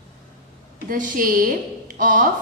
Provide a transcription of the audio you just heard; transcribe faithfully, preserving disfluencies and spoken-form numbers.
The shape of